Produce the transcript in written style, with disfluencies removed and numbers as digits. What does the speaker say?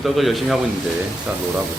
떡을 열심히 하고 있는데 딱 로라고.